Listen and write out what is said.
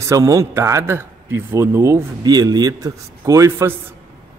São montada, pivô novo, bieletas, coifas.